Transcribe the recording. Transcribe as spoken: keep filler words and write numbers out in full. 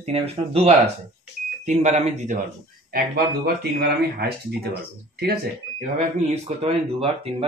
তিনের বেশি দুবার আসে, তিনবার আমি দিতে পারবো, একবার দুবার তিনবার আমি হাইস্ট দিতে পারবো, ঠিক আছে। এভাবে আপনি ইউজ করতে পারেন দুবার তিনবার।